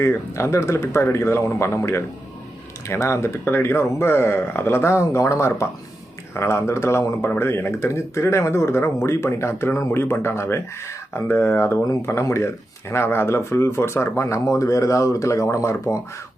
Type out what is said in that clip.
அந்த இடத்துல big packet அடிக்கிறதெல்லாம் ஒன்றும் பண்ண முடியாது. ஏன்னா அந்த பிக் பாக்கெட் அடிக்கிறா ரொம்ப அதில் தான் கவனமாக இருப்பான். அதனால் அந்த இடத்துலலாம் ஒன்றும் பண்ண முடியாது. எனக்கு தெரிஞ்சு திருடன் வந்து ஒரு தடவை முடிவு பண்ணிட்டான், திருடன்னு முடிவு பண்ணிட்டானாவே அதை ஒன்றும் பண்ண முடியாது. ஏன்னா அவன் அதில் ஃபுல் ஃபோர்ஸாக இருப்பான். நம்ம வந்து வேறு ஏதாவது ஒரு இடத்துல கவனமாக இருப்போம்.